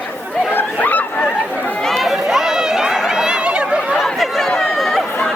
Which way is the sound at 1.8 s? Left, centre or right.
Centre.